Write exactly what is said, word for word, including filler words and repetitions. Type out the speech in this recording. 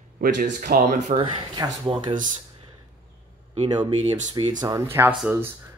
Which is common for Casablancas, you know, medium speeds on Casas.